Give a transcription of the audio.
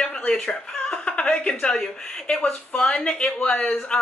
Definitely a trip, I can tell you. It was fun. It was